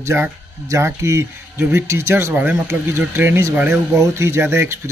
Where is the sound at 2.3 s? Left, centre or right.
Right.